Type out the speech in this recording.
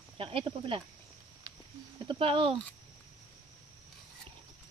Tsaka ito pa pala. Ito pa oh.